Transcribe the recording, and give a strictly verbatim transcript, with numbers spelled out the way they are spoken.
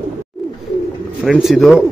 Friends, ಇದು.